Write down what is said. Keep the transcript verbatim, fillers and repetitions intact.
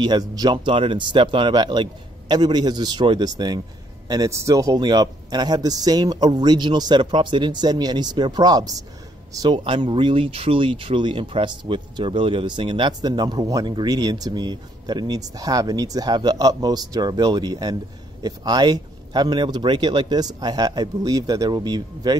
Has jumped on it and stepped on it back. Like, everybody has destroyed this thing, and it's still holding up. And I have the same original set of props. They didn't send me any spare props. So I'm really, truly, truly impressed with the durability of this thing. And that's the number one ingredient to me that it needs to have. It needs to have the utmost durability. And if I haven't been able to break it like this, I, ha I believe that there will be very